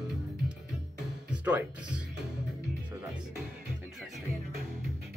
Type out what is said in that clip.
stripes. So that's interesting.